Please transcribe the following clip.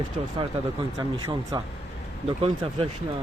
Jeszcze otwarta do końca miesiąca, do końca września.